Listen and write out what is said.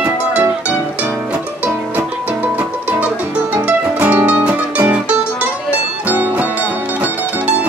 (no speech)